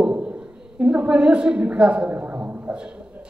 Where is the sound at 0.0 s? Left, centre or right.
Centre.